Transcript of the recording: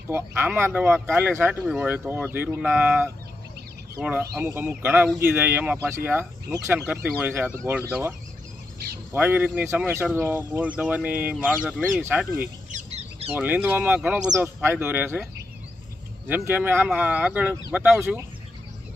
તો આમાં દવા કાલે છાંટવી હોય તો જીરુના છોડ અમુક અમુક ઘણા ઉગી જાય, એમાં પાછી આ નુકસાન કરતી હોય છે આ ગોલ્ડ દવા. તો આવી રીતની સમયસર જો ગોલ્ડ દવાની માવજત લઈ છાંટવી તો લીંદવામાં ઘણો બધો ફાયદો રહેશે. જેમ કે અમે આમાં આગળ બતાવશું.